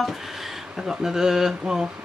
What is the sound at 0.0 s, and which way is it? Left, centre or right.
Speech, centre.